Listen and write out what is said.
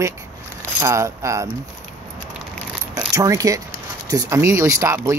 Tourniquet to immediately stop bleeding.